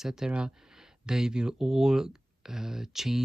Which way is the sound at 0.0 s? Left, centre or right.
Centre.